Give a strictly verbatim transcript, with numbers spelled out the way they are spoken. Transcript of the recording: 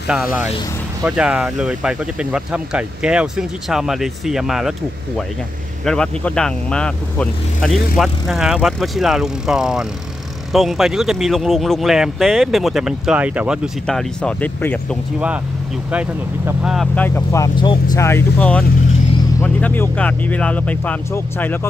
ตาไลก็จะเลยไปก็จะเป็นวัดถ้ำไก่แก้ว ซึ่งที่ชาวมาเลเซียมาแล้วถูกหวยไงแล้ววัดนี้ก็ดังมากทุกคน อันนี้วัดนะฮะวัดวชิราลงกรณ์ ตรงไปนี่ก็จะมีโรงโรงโรงแรมเต็มไปหมดแต่มันไกล แต่ว่าดุสิตารีสอร์ทได้เปรียบตรงที่ว่าอยู่ใกล้ถนนมิตรภาพใกล้กับฟาร์มโชคชัยทุกคน วันนี้ถ้ามีโอกาสมีเวลาเราไปฟาร์มโชคชัยแล้วก็